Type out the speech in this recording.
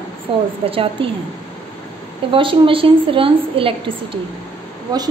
False, बचाती हैं। A washing machine runs electricity. Washing